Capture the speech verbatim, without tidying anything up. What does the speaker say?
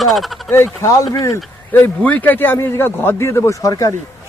এই খাল বিল, এই ভুই কেটে আমি এই জায়গায় ঘর দিয়ে দেবো সরকারি।